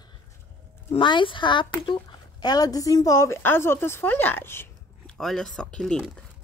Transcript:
mais rápido ela desenvolve as outras folhagens. Olha só que lindo.